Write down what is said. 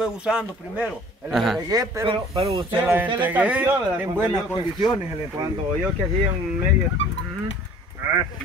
Usando primero. Le entregué, pero usted se la entregué en buenas condiciones. Cuando yo que hacía un medio.